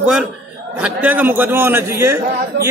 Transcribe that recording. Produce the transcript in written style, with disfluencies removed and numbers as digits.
पर हत्या का मुकदमा होना चाहिए। ये।